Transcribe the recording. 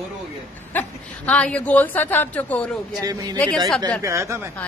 हो गया। हाँ, ये गोल सा था, अब चौकोर हो गया। 6 महीने लेकिन सब पे आया था मैं। हाँ।